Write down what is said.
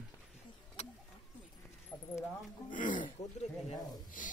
कुदरत है।